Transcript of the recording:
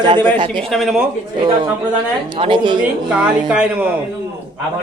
জ্বালতে থাকে। তো অনেকেই কালিকায় নমঃ।